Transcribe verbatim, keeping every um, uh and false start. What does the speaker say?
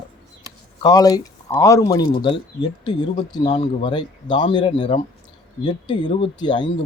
காலை ஆறு மணி முதல் எட்டு இருபத்தி நான்கு வரை தாமிர நிறம், எட்டு இருபத்தி ஐந்து.